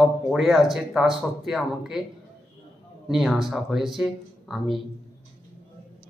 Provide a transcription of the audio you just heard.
পড়ে আছে, তা সত্ত্বে আমাকে নিয়ে আসা হয়েছে। আমি।